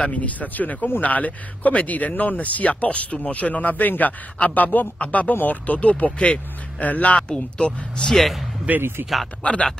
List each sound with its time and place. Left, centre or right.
0.1 s speech: left
4.6 s a man's voice: left
4.9 s speech: left
6.1 s speech: left
6.8 s speech: left
7.2 s speech: left
9.4 s speech: left